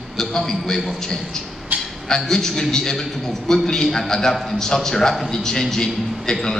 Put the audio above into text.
The coming wave of change, and which will be able to move quickly and adapt in such a rapidly changing technology.